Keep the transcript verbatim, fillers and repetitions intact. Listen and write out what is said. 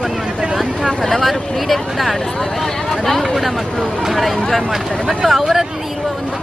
ಅನ್ನುವಂಥದ್ದು. ಅಂತಹ ಹಲವಾರು ಕ್ರೀಡೆ ಕೂಡ ಆಡಿಸ್ತೇವೆ. ಅದನ್ನು ಕೂಡ ಮಕ್ಕಳು ಬಹಳ ಎಂಜಾಯ್ ಮಾಡ್ತಾರೆ ಮತ್ತು ಅವರಲ್ಲಿ ಇರುವ ಒಂದು.